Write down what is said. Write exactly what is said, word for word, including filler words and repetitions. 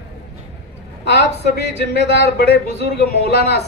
आप सभी जिम्मेदार बड़े बुजुर्ग मौलाना।